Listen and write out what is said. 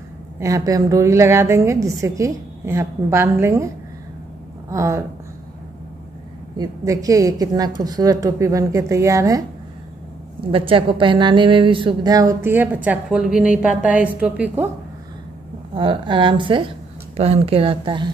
यहाँ पे हम डोरी लगा देंगे जिससे कि यहाँ बांध लेंगे। और देखिए ये कितना खूबसूरत टोपी बन के तैयार है। बच्चा को पहनाने में भी सुविधा होती है, बच्चा खोल भी नहीं पाता है इस टोपी को और आराम से पहन के रहता है।